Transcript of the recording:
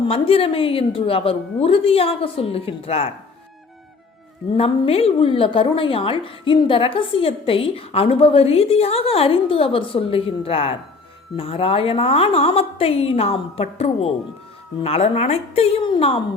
மந்திரமே என்று அவர் உறுதியாக சொல்லுகின்றார். நம்மேல் உள்ள கருணையால் இந்த ரகசியத்தை அனுபவ ரீதியாக அறிந்து அவர் சொல்லுகின்றார். நாராயணா நாமத்தை நாம் பற்றுவோம், நலன் அனைத்தையும் நாம்.